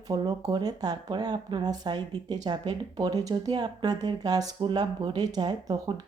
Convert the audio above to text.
Follow করে তারপরে আপনারা ছাই দিতে যাবেন। পরে যদি আপনাদের গাছগুলা মরে যায় তখন।